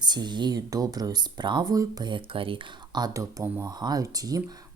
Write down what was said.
Цією доброю справою пекарі, а допомагають їм.